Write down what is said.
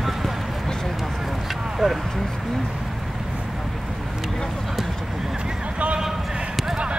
Jeszcze jedna osoba. Wilczyński. Jeszcze Kuba.